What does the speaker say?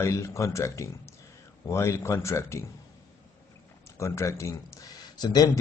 While contracting. So then.